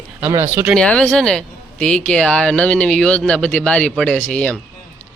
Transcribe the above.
હમણાં ચૂંટણી આવે છે ને, તે કે આ નવી નવી યોજના બધી બારી પડે છે એમ.